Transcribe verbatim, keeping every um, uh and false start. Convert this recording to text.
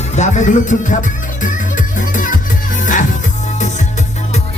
ดาไม่ลุกขึ้นครับ อ่ะ.